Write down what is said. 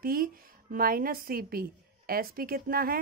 P minus CP, SP कितना है?